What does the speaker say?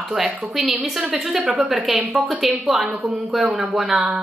Ecco, quindi mi sono piaciute proprio perché in poco tempo hanno comunque una buona